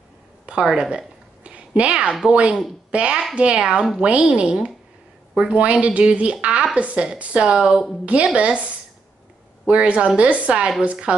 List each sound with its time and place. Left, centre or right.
0.5 s a woman's voice: centre
8.0 s a woman's voice: right